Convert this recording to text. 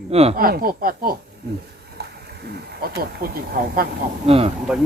เออ ปาดโทษ ปาดโทษ ขอโทษผู้กินข้าวฟังเขา เออ บัด